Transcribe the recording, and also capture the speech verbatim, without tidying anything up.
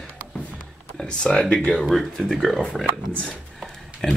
I decided to go root through the girlfriends and